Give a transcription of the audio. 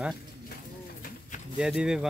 जय दिवे।